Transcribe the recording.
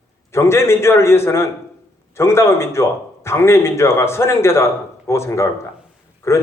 경제민주화를 위해서는 정당의 민주화, 당내 민주화가 선행되다고 생각합니다. 그런